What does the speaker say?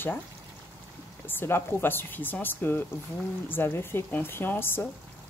Cela prouve à suffisance que vous avez fait confiance.